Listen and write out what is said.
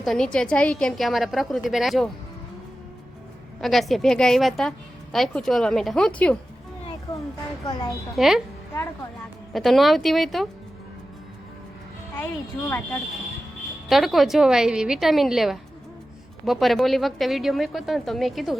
તો નીચે જઈ, કેમ કે અમારા પ્રકૃતિ બેન જો અગાસીએ ભેગા આવ્યા હતા તો આખું ચોરવા માંડ્યા. શું થયું? તડકો લાગ્યો. હે? તડકો લાગે. તો ન આવતી હોય તો? આવી જોવા તડકો. તડકો જોવા આવી, વિટામિન લેવા. બપોરે બોલી વખતે વિડીયો મૂક્યો હતો ને, તો મેં કીધું.